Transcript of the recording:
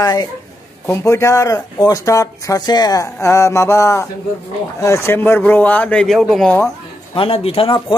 Computer अस्ताद सासे माबा chamber ब्र'आ नैबेयाव दङ, मानोना बिथाङा।